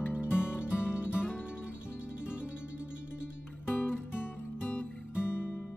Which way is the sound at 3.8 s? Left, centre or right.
Left.